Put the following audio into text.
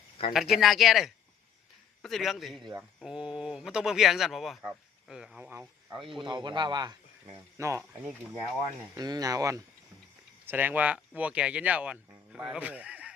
คันกินยาแก่เด้มันสีเหลืองติ สีเหลือง โอ้มันต้องเบิ่งเพียงสั่นบ่บ่ ครับ เออเอา เอาอี ผู้เฒ่าเพิ่นว่าว่า แม่น เนาะ อันนี้กินยาอ่อนนี่ อืมหญ้าอ่อน แสดงว่าวัวแก่กินหญ้าอ่อน บ้านนี้